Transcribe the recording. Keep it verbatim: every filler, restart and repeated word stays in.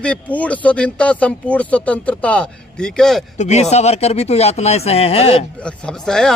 पूर्ण स्वाधीनता, संपूर्ण स्वतंत्रता, ठीक है। तो वीर सावरकर भी तो यातनाएं सहे हैं। सब सहे।